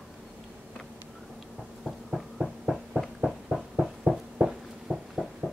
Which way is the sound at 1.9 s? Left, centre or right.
Centre.